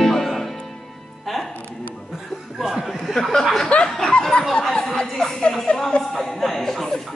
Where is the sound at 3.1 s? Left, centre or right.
Right.